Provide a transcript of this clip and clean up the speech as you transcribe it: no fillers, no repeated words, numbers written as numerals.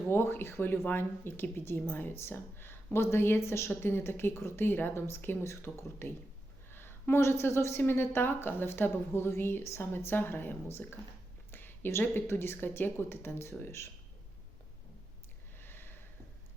Тривог і хвилювань, які підіймаються, бо здається, що ти не такий крутий рядом з кимось, хто крутий. Може, це зовсім і не так, але в тебе в голові саме ця грає музика. І вже під ту дискотеку ти танцюєш.